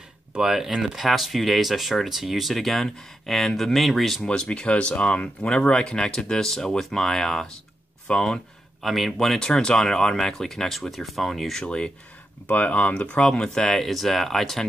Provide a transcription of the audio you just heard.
But in the past few days, I started to use it again, and the main reason was because whenever I connected this with my phone, I mean, when it turns on, it automatically connects with your phone usually. But the problem with that is that I tend